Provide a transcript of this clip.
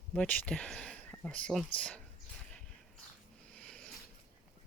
Бачите, а сонце.